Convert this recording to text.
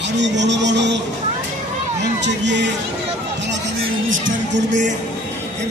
আরও বড় বড় মঞ্চে গিয়ে তারা তাদের অনুষ্ঠান করবে।